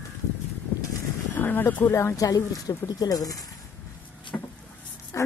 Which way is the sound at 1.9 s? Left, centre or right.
Left.